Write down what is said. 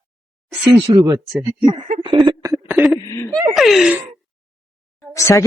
Scene শুরু করছে।